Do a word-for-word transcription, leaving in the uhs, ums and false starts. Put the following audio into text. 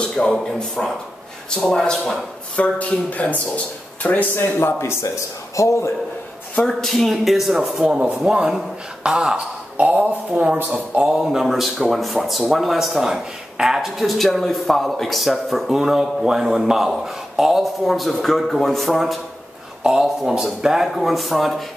Go in front. So the last one, thirteen pencils, trece lápices. Hold it. thirteen isn't a form of one. Ah, all forms of all numbers go in front. So one last time. Adjectives generally follow except for uno, bueno, and malo. All forms of good go in front. All forms of bad go in front.